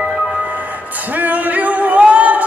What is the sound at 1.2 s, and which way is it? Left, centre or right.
Music, right.